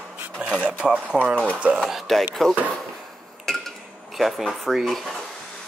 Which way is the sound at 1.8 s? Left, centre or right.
Centre.